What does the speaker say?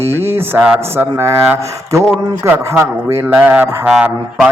ศาสนา จ๋นกระทั่งเวลาผ่านไป